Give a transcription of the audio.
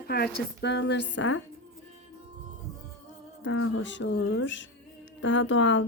Parçası dağılırsa daha hoş olur. Daha doğal.